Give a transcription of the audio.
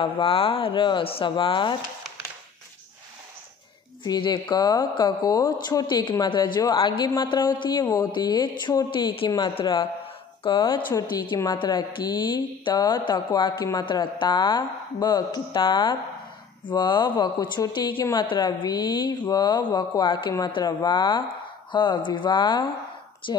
वा, र सवार। फिर क को छोटी की मात्रा, जो आगे मात्रा होती है वो होती है छोटी की मात्रा। क छोटी की मात्रा की, त को आ की मात्रा ता, ब किताब, व को छोटी की मात्रा वी, व को आ की मात्रा वा, ह विवाह। च।